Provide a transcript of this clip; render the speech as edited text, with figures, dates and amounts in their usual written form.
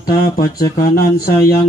Paccekānañca yaṃ.